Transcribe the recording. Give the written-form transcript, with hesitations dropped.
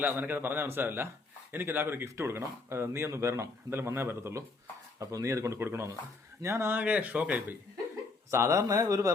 അല്ല, നിനക്കത് പറഞ്ഞാൽ മനസ്സിലാവില്ല. എനിക്കൊരാൾക്കൊരു ഗിഫ്റ്റ് കൊടുക്കണം, നീ ഒന്ന് വരണം, എന്തായാലും വന്നേ പറ്റത്തുള്ളൂ, അപ്പോൾ നീ അത് കൊണ്ട് കൊടുക്കണമെന്ന്. ഞാൻ ആകെ ഷോക്കായി പോയി. സാധാരണ ഒരു